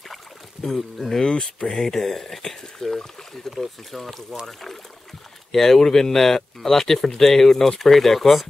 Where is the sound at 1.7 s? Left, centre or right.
Centre.